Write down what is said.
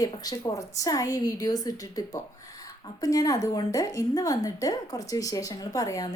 പക്ഷെ കുറച്ചായി വീഡിയോസ് ഇട്ടിട്ടിപ്പോൾ. അപ്പം ഞാൻ അതുകൊണ്ട് ഇന്ന് വന്നിട്ട് കുറച്ച് വിശേഷങ്ങൾ പറയാമെന്ന്.